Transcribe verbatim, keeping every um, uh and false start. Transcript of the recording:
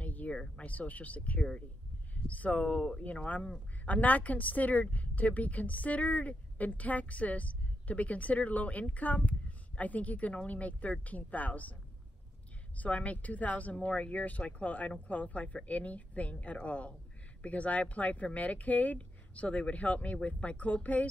A year, my Social Security. So, you know, I'm I'm not considered to be considered in Texas, to be considered low income. I think you can only make thirteen thousand. So I make two thousand more a year, so I qual I don't qualify for anything at all because I applied for Medicaid, so they would help me with my copays.